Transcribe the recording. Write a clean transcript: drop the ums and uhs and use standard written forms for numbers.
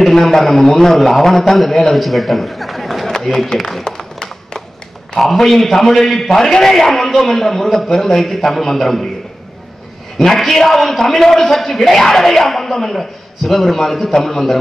நம்ம முன்னோர்கள் அவனைத்தான் அந்த வேலை வச்சு வெட்டணும். அயோக்கிய அவ்வையின் தமிழெள்ளி பருகவே யாம் வந்தோம் என்ற முருக பெருந்தகைக்கு தமிழ் மந்திரம் புரியுது. நக்கீரா உன் தமிழோடு சற்று விளையாடவே யாம் வந்தோம் என்ற சிவபெருமானுக்கு தமிழ் மந்திரம்.